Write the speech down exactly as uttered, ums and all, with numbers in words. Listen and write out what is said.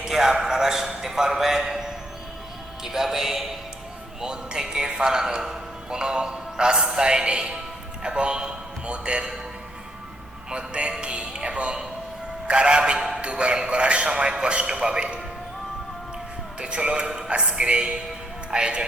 থেকে আপনারা শিখতে পারবেন কিভাবে মৌত থেকে পালানোর কোনো রাস্তাই নেই এবং মৌতের মধ্যে কি এবং কারা মৃত্যুবরণ করার সময় কষ্ট পাবে। তো চলুন, আজকের এই আয়োজন।